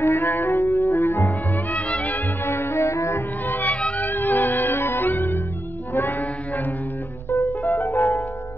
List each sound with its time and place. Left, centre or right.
0.0 s music: left
0.5 s music: left
1.7 s music: left
2.4 s music: left
3.4 s music: left
4.6 s music: left
7.2 s music: left
7.7 s music: left